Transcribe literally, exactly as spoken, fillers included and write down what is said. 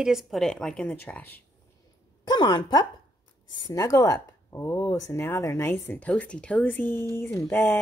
Just put it like in the trash. Come on, pup. Snuggle up. Oh, so now they're nice and toasty toesies in bed.